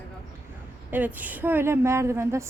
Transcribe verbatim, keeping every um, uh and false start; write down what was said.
Evet, şöyle merdivende.